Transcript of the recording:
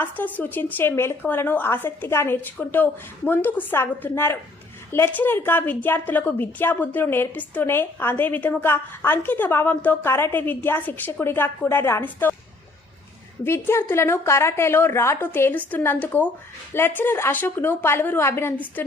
Master సూచించే మెలకువలను ఆసక్తిగా నేర్చుకుంటూ ముందుకు సాగుతున్నారు. లెక్చరర్గా విద్యార్థులకు విద్యాబుద్ధులు నేర్పిస్తూనే అదే విధముగా అంకిత భావంతో కరాటే విద్యా శిక్షకుడిగా కూడా రాణిస్తూ విద్యార్థులను కరాటేలో రాటు తేలుస్తున్నందుకు లెక్చరర్ అశోక్ను పలువురు అభినందిస్తున్నారు.